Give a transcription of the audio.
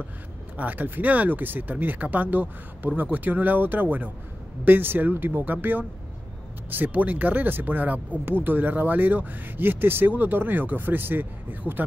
hasta el final o que se termine escapando por una cuestión o la otra. Bueno, vence al último campeón, se pone en carrera, se pone ahora un punto del Arrabalero, y este segundo torneo que ofrece justamente.